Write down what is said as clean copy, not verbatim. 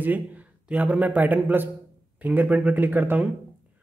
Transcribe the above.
तो यहाँ पर मैं pattern plus fingerprint पर क्लिक करता हूँ।